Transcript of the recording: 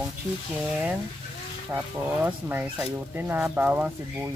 Chicken. Tapos may sayote na, bawang, sibuyas.